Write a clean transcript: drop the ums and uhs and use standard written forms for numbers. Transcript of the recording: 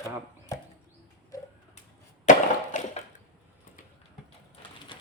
ครับ